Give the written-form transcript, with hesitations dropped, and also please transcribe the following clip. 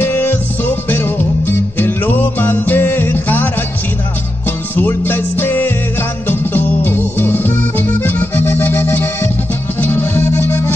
Superó en Lomas de Jarachina, consulta este gran doctor.